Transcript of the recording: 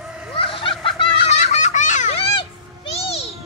You like speed.